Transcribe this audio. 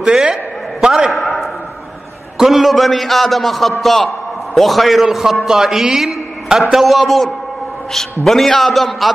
হতে পারে। কুল্লু বনি আদম খাত্তা ওয়া খায়রুল খাত্তাইন আত-তাওয়াবুন। বনি আদম,